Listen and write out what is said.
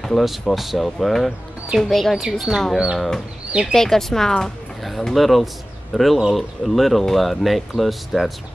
Necklace for silver. Too big or too small? Yeah. Too big or small? Yeah, little necklace that's.